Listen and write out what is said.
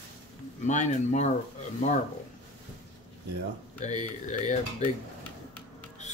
Mining marble. Yeah. They have big.